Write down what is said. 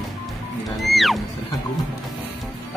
Nilalaglag na sa lago.